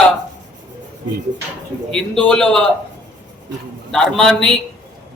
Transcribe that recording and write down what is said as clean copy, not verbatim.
హిందువుల ధర్మాన్ని.